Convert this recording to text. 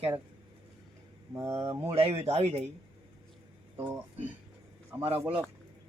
ક્યારેક મૂડ આવી હોય તો આવી જાય. તો અમારા બોલો.